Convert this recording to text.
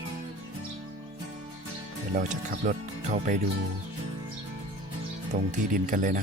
เดี๋ยวเราจะขับรถเข้าไปดู ตรงที่ดินกันเลยนะ